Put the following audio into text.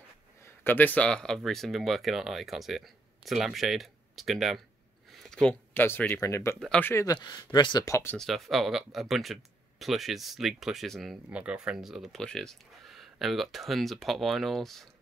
Got this I've recently been working on. Oh, you can't see it. It's a lampshade. It's Gundam. It's cool. That's 3D printed. But I'll show you the rest of the pops and stuff. Oh, I got a bunch of plushes, League plushes, and my girlfriend's other plushes. And we've got tons of pop vinyls.